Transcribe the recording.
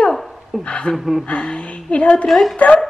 ¿Era otro Héctor?